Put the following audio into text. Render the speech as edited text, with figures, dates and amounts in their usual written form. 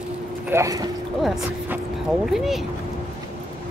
Oh, that's a fat pole, isn't it?